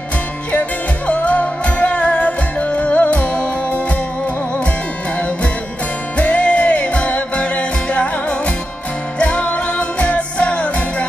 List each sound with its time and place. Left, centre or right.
0.5 s music: left
6.1 s music: left